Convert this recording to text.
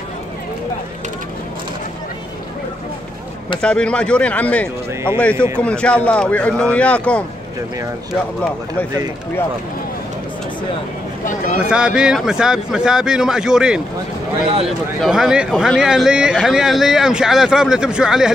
مثابين ومأجورين عمي، الله يثوبكم ان شاء الله ويعودنا وياكم جميعا ان شاء الله. الله يسلمك وياكم. مثابين ومأجورين. وهنيئا لي امشي على تراب لا تمشوا عليه.